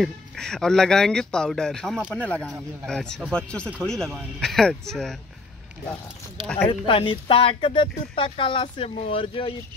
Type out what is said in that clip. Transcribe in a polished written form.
और लगाएंगे पाउडर। हम अपने लगाएंगे। अच्छा। और बच्चों से थोड़ी लगवाएंगे। अच्छा। अरे तनी ताक दे तू तकला से मोर जो।